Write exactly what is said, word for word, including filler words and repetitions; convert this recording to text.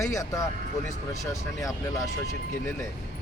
आता पोलीस प्रशासनाने आपल्याला आश्वासित केलेलं आहे.